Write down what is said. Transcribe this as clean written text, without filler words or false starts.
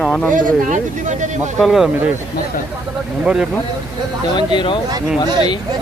ఆనంద్ ఇది మక్తల్ కదా మీది? నెంబర్ చెప్పు. 7013.